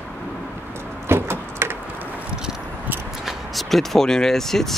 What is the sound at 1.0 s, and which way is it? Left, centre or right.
Vehicle, right.